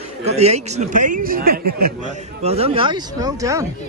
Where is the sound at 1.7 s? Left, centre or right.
Right.